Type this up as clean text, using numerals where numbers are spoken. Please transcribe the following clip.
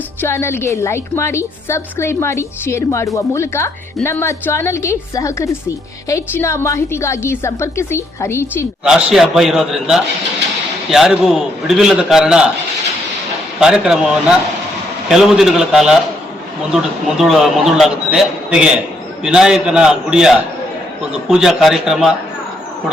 ಚಾನೆಲ್ಗೆ ಲೈಕ್ ಮಾಡಿ, ಸಬ್ಸ್ಕ್ರೈಬ್ ಮಾಡಿ, ಶೇರ್ ಮಾಡುವ ಮೂಲಕ ನಮ್ಮ ಚಾನೆಲ್ಗೆ ಸಹಕರಿಸಿ. ಹೆಚ್ಚಿನ ಮಾಹಿತಿಗಾಗಿ ಸಂಪರ್ಕಿಸಿ ಹರಿಚಿನ್. ರಾಷ್ಟ್ರೀಯ ಹಬ್ಬ ಇರೋದ್ರಿಂದ ಯಾರಿಗೂ ಬಿಡುವಿಲ್ಲದ ಕಾರಣ ಕಾರ್ಯಕ್ರಮವನ್ನು ಕೆಲವು ದಿನಗಳ ಕಾಲ ಮುಂದೂಡಲಾಗುತ್ತದೆ. ಜೊತೆಗೆ ವಿನಾಯಕನ ಗುಡಿಯ ಒಂದು ಪೂಜಾ ಕಾರ್ಯಕ್ರಮ.